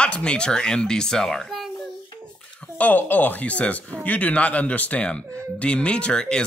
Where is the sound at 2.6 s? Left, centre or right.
Left.